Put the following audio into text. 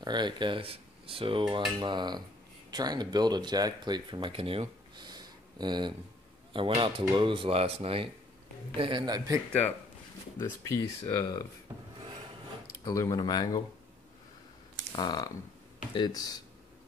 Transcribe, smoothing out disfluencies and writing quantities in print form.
Alright guys, so I'm trying to build a jackplate for my canoe, and I went out to Lowe's last night and I picked up this piece of aluminum angle. It's